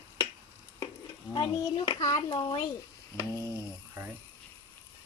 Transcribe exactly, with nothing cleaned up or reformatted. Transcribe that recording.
ตอนนี้ลูกค้าน้อย โอ้ขาย